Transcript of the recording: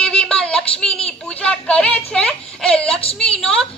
દેવીમાં લક્ષ્મીની પૂજા કરે છે એ લક્ષ્મીનો.